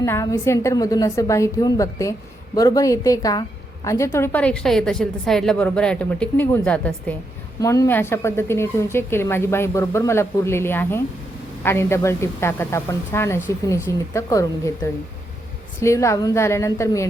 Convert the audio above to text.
ना मी सेंटरमधून असं बाही ठेवून बघते, बरोबर येते का, आणि जर थोडीफार एक्स्ट्रा येत असेल तर साईडला बरोबर ॲटोमॅटिक निघून जात असते. म्हणून मी अशा पद्धतीने ठेवून चेक केली, माझी बाही बरोबर मला पुरलेली आहे. आणि डबल टिप टाकत आपण छान अशी फिनिशिंग इथं करून घेतोय. स्लीव लावून झाल्यानंतर मी.